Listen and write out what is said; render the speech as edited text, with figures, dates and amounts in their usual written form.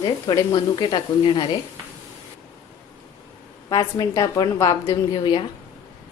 थोडे मनुके टाकून घेणार आहे. 5 मिनटं आपण वाफ देऊन घेऊया.